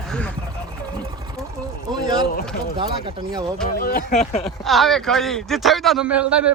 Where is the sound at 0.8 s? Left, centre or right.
Centre.